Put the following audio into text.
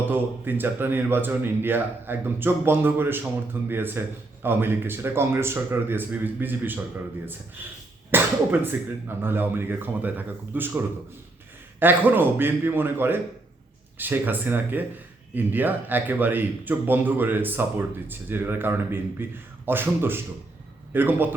গত 3-4টা নির্বাচন ইন্ডিয়া একদম চোখ বন্ধ করে সমর্থন দিয়েছে আওয়ামী লীগকে, সেটা কংগ্রেস সরকারও দিয়েছে, বিজেপি সরকারও দিয়েছে। ওপেন সিক্রেট, না নাহলে আওয়ামী লীগের ক্ষমতায় থাকা খুব দুষ্কর হতো। এখনও বিএনপি মনে করে শেখ হাসিনাকে ইন্ডিয়া একেবারেই চোখ বন্ধ করে সাপোর্ট দিচ্ছে, যেটার কারণে বিএনপি অসন্তুষ্ট। এরকম পত্র।